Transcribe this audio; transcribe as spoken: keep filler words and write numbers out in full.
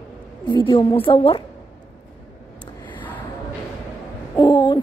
فيديو مزور. و.